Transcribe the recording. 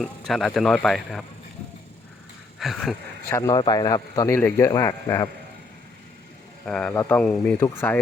ชั้นอาจจะน้อยไปนะครับ ชั้นน้อยไปนะครับ ตอนนี้เหล็กเยอะมากนะครับ เราต้องมีทุกไซส์